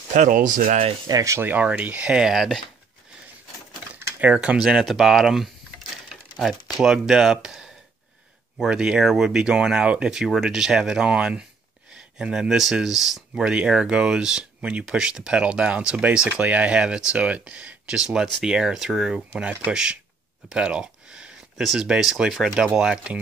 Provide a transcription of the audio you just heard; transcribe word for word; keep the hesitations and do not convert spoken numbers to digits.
Pedals that I actually already had. Air comes in at the bottom. I plugged up where the air would be going out if you were to just have it on. And then this is where the air goes when you push the pedal down. So basically I have it so it just lets the air through when I push the pedal. This is basically for a double acting.